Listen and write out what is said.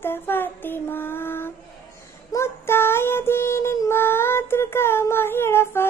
ഫാത്തിമ. മുത്തായ ദീനിൻ മാതൃക മഹിള.